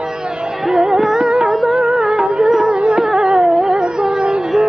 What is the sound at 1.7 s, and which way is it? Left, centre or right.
Music, right.